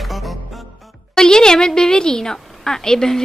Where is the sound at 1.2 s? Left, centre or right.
Left.